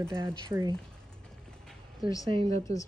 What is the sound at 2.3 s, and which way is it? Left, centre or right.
Speech, right.